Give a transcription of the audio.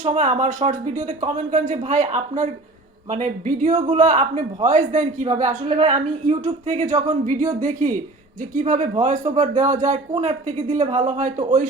সময় আমার শর্টস ভিডিওতে কমেন্ট করেন যে ভাই আপনার মানে ভিডিওগুলো আপনি ভয়েস দেন কিভাবে। আসলে ভাই আমি ইউটিউব থেকে যখন ভিডিও দেখি যে কিভাবে ভয়েস ওভার দেওয়া যায়, কোন অ্যাপ থেকে দিলে ভালো হয়, তো ওই